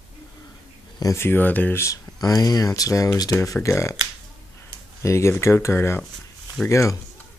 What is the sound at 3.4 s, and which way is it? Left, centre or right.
Speech, left.